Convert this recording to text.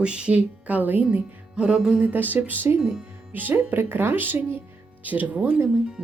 Кущі калини, горобини та шипшини вже прикрашені червоними.